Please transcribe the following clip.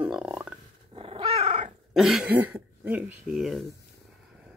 There she is.